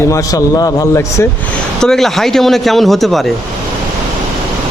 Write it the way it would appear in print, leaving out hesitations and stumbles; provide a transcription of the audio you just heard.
মাশাআল্লাহ, ভালো লাগছে। তবে এগুলো হাইটে মনে কেমন হতে পারে?